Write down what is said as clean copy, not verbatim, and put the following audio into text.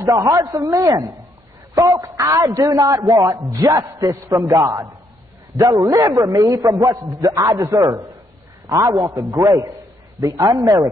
The hearts of men. Folks, I do not want justice from God. Deliver me from what I deserve. I want the grace, the unmerited.